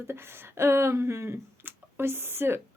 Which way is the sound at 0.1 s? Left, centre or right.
Right.